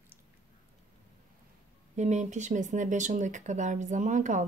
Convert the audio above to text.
Yemeğin pişmesine 5-10 dakika kadar bir zaman kaldı.